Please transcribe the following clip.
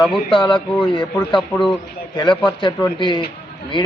ప్రభుత్వాలకు ఎప్పటికప్పుడు తెలియపరిచేటువంటి.